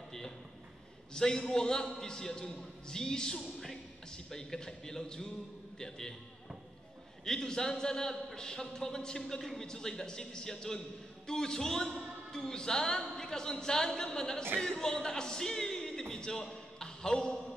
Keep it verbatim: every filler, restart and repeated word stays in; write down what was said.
Ti zei ruangah ti si ahcun Jesuh Khrih a si pei ka theih ve lo cu tiah ti. I tu zan zan ah hramthawk in chim ka duhmi cu zeidah si ti si ahcun tu chun tu zan hi ka zawn caan kan hman ah zei ruang dah a si timi cu a ho.